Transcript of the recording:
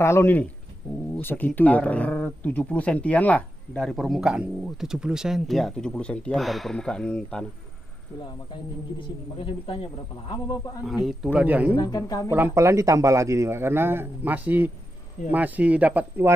Paralon ini. Oh, segitu ya Pak ya. 70 sentian lah dari permukaan. Oh, 70 cm. Iya, 70 sentian dari permukaan tanah. Itulah makanya tinggi di sini. Makanya saya bertanya berapa lama Bapak Nah, itulah dia. Ini pelan-pelan ditambah lagi nih Pak, karena masih dapat.